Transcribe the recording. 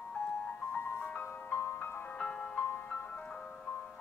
(no speech)